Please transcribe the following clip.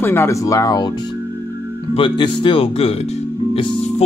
Not as loud, but it's still good. It's full.